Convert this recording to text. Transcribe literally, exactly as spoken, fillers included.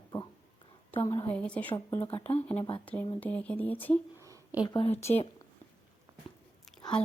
তো আমার হয়ে গেছে সবগুলো কাটা, এখানে পাত্রের মধ্যে রেখে দিয়েছি। এরপর হচ্ছে।